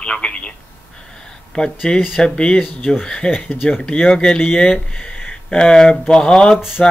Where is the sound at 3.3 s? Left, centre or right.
Left.